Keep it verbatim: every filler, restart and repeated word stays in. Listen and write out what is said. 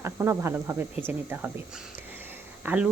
এখনও ভালোভাবে ভেজে নিতে হবে। আলু।